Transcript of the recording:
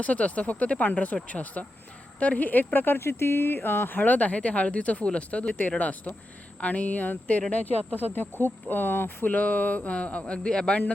तसंच असतं, फक्त ते पांढरं स्वच्छ असतं. तर ही एक प्रकारची ती हळद आहे, ते हळदीचं फूल असतं, ते तेरडा असतो. आणि तेरड्याची आत्ता सध्या खूप फुलं अगदी अबँडन.